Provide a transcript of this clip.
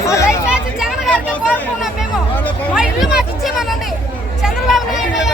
దయచేసి జగన్ గారికి కోరుకున్నాం మేము, మా ఇల్లు మాకు ఇచ్చేమనండి. చంద్రబాబు నాయుడు.